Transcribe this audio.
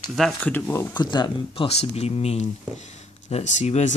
What could that possibly mean? Let's see, where's